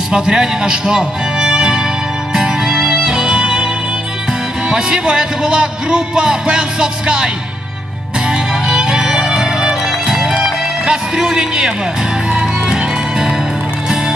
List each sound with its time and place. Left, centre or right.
0.1 s speech: centre
2.3 s music: centre
4.3 s speech: centre
8.3 s music: centre